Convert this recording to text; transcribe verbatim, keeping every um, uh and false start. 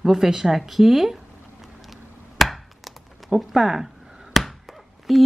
Vou fechar aqui. Opa! E